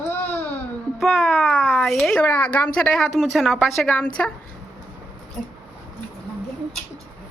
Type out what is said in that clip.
বা, এই এবার গামছাটায় হাত মুছে নাও, পাশে গামছা।